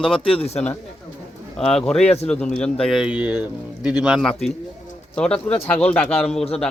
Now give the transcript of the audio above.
বাতিও দিছে না, ঘরেই আছিল দুজন, দিদিমার নাতি। তো হঠাৎ করে ছাগল ডাকা আরম্ভ করছে।